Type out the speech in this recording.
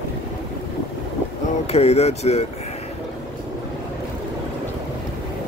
Okay, that's it.